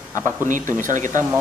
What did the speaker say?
Apapun itu, misalnya kita mau